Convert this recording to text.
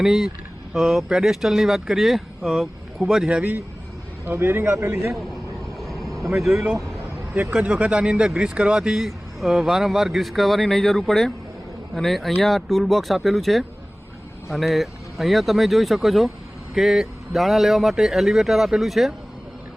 એની પેડેસ્ટલની વાત કરીએ, ખૂબ જ હેવી બેરિંગ આપેલી છે. તમે જોઈ લો, એક જ વખત આની અંદર ગ્રીસ કરવાથી વારંવાર ગ્રીસ કરવાની નહીં જરૂર પડે. અને અહીંયા ટૂલ બોક્સ આપેલું છે અને અહીંયા તમે જોઈ શકો છો કે દાણા લેવા માટે એલિવેટર આપેલું છે.